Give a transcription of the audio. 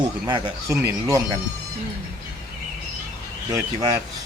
ขึ้นมาก็ซุ่มนี่ร่วมกัน โดยที่ว่า